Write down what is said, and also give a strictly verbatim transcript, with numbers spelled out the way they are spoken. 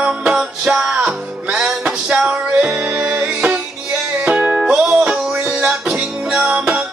Of Jah, man shall reign, yeah. Oh, in the kingdom of